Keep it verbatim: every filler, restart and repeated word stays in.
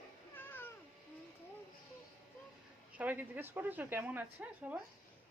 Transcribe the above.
সবাইকে জিজ্ঞেস করেছো কেমন আছে সবাই?